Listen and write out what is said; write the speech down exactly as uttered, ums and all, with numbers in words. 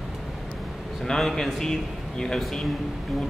So now you can see you have seen two.